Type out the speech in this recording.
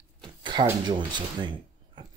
Cotton joints, I think.